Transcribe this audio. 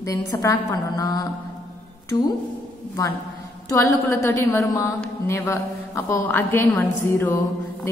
தென் subtract பண்ணோம்னா 2 1. 12க்குள்ள 13 வருமா? Never. அப்போ அகைன் 1 0.